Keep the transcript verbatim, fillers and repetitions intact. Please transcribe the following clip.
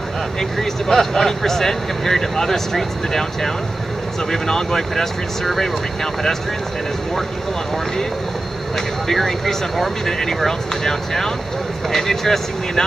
Increased about twenty percent compared to other streets in the downtown. So we have an ongoing pedestrian survey where we count pedestrians, and there's more people on Hornby, like a bigger increase on Hornby than anywhere else in the downtown. And interestingly enough,